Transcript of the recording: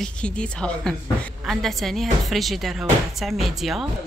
ليكيديتها. عندها تاني هاد الفريجيدير هو تاع ميديا.